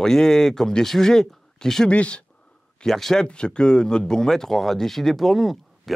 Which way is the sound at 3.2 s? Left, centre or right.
Centre.